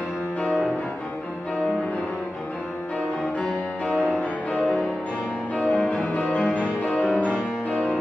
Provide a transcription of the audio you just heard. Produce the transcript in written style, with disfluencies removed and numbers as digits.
(no speech)